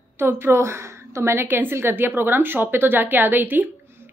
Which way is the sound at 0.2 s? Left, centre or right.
Right.